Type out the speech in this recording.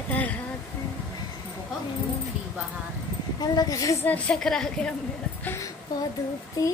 बहुत धूप थी बाहर। हम लोग का सर चकरा गया मेरा, बहुत धूप थी।